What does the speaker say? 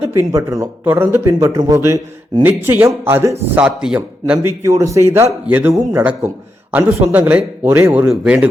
பின்பற்றணும். தொடர்ந்து பின்பற்றும் போது நிச்சயம் அது சாத்தியம். நம்பிக்கையோடு செய்தால் எதுவும் நடக்கும். அன்பு சொந்தங்களே, ஒரே ஒரு வேண்டுகோள்.